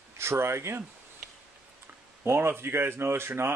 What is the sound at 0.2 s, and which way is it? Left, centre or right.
Speech, right.